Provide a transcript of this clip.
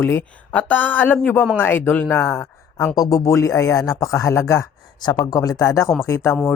At alam nyo ba mga idol na ang pagbubuli ay napakahalaga sa pagpapalitada? Kung makita mo